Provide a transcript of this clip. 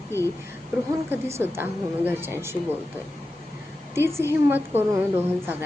की रोहन कधी स्वतःहून घरच्यांशी बोलतोय. तीच हिंमत करून रोहन सगळ्या.